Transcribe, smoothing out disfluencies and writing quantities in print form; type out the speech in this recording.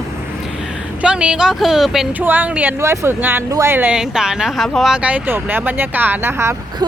ช่วงนี้ก็คือเป็นช่วงเรียนด้วยฝึกงานด้วยอะไรต่างๆนะคะ เพราะว่าใกล้จบแล้วบรรยากาศนะคะคือ